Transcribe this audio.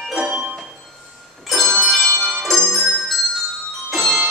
(no speech)